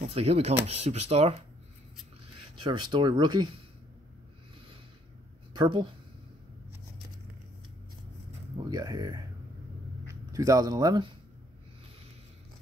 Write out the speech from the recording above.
Hopefully he'll become a superstar. Trevor Story rookie. Purple. What we got here? 2011.